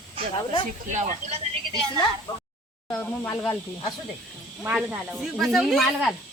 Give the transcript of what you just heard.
मग माल घालते. असू दे. माल घाला. ही माल घाल.